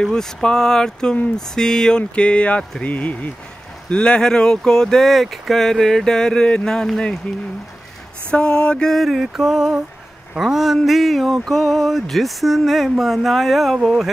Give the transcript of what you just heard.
उस पार तुम सिय्योन के यात्री, लहरों को देख कर डरना नहीं। सागर को आंधियों को जिसने बनाया वो है।